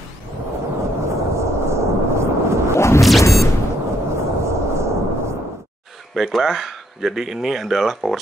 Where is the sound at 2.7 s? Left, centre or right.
Left.